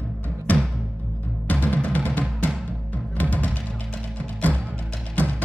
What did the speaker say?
(no speech)